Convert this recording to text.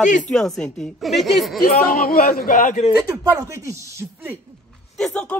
Tu es enceinte. Mais tu sens. Si tu parles encore, il te giflé. Tu sens comme.